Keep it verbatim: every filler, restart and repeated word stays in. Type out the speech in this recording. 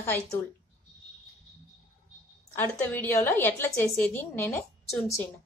మిరగాయతూల్. அடுத்த వీడియోలో ఎట్లా చేసేది నేను చూపించాను.